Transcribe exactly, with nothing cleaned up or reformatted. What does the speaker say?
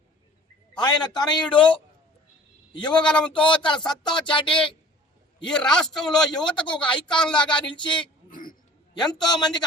ఆయన తనయుడు యువగళంతో తన సత్తా చాటి ఈ రాష్ట్రంలో యువతకు ఒక ఐకాన్ లాగా నిలిచి ఎంతో మందికి.